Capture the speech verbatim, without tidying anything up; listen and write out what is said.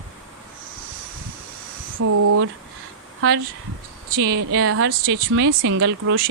Four, हर chain हर stitch में single crochet.